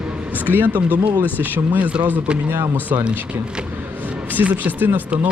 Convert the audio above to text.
З клієнтом домовилися, що ми зразу поміняємо сальнички. Всі запчастини встановлені.